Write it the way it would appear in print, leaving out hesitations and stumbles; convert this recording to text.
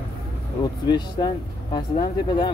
35 dan pastidan, tepadan.